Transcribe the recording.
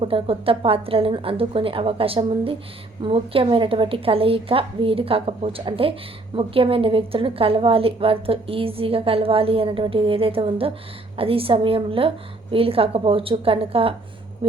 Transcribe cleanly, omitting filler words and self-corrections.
కొత్త పాత్రలను అందుకునే అవకాశం ఉంది. ముఖ్యమైనటువంటి కలయిక వీలు కాకపోవచ్చు. అంటే ముఖ్యమైన వ్యక్తులను కలవాలి, వారితో ఈజీగా కలవాలి అనేటువంటిది ఏదైతే ఉందో అది ఈ సమయంలో వీలు కాకపోవచ్చు. కనుక.